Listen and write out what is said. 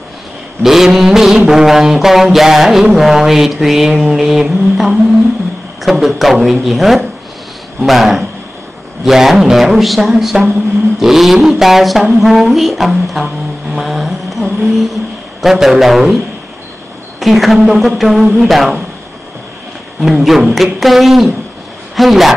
Đêm mi buồn con dại ngồi thuyền niệm tâm. Không được cầu nguyện gì hết, mà giảng nẻo xa xăm, chỉ ta sám hối âm thầm mà thôi. Có tội lỗi khi không đâu có trôi với đạo. Mình dùng cái cây hay là.